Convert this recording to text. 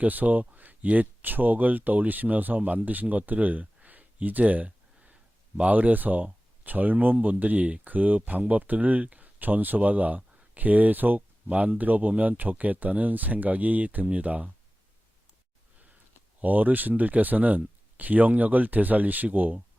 께서 옛 추억을 떠올리시면서 만드신 것들을 이제 마을에서 젊은 분들이 그 방법들을 전수받아 계속 만들어 보면 좋겠다는 생각이 듭니다. 어르신들께서는 기억력을 되살리시고